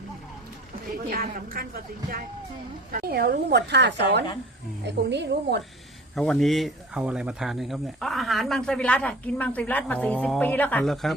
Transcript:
ประเทศชาติสำคัญกว่าสิ่งใด นี่เรารู้หมดค่ะสอนไอ้พวกนี้รู้หมด แล้ววันนี้เอาอะไรมาทานเนี่ยครับเนี่ย เอาอาหารมังสวิรัติอ่ะกินมังสวิรัติมา40 ปีแล้วค่ะ อ๋อแล้วครับ